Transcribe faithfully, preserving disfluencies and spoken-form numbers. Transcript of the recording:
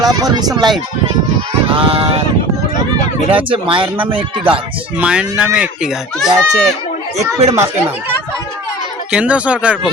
For mission life. আর এটা হচ্ছে মায়ের নামে একটি গাছ। মায়ের নামে একটি গাছ। এটা হচ্ছে এক পেড় মাকে নাম। কেন্দ্র সরকার।